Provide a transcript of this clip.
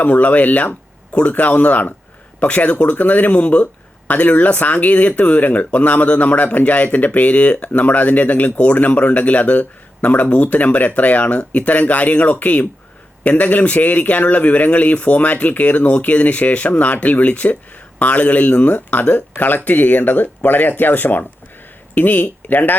ഉള്ളവയെല്ലാം കൊടുക്കാവുന്നതാണ്. പക്ഷേ അത് കൊടുക്കുന്നതിന് മുമ്പ് അതിലുള്ള സാങ്കേതികത്വ വിവരങ്ങൾ, ഒന്നാമത് നമ്മുടെ പഞ്ചായത്തിന്റെ പേര്, നമ്മുടെ അതിന്റെ എന്തെങ്കിലും കോഡ് നമ്പർ ഉണ്ടെങ്കിൽ അത്, നമ്മുടെ ബൂത്ത് നമ്പർ എത്രയാണ്, ഇത്തരം കാര്യങ്ങളൊക്കെയും എന്തെങ്കിലും ശേഖരിക്കാനുള്ള വിവരങ്ങൾ ഈ ഫോമാറ്റിൽ കയറി നോക്കിയതിന് ശേഷം നാട്ടിൽ വിളിച്ച് ആളുകളിൽ നിന്ന് അത് കളക്ട് ചെയ്യേണ്ടത് വളരെ അത്യാവശ്യമാണ്. ഇനി രണ്ടാ.